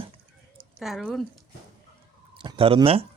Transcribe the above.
দারুণ। দারুণ না?